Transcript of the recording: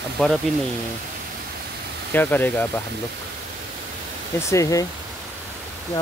अब बर्फ ही नहीं है, क्या करेगा अब हम लोग, ऐसे है।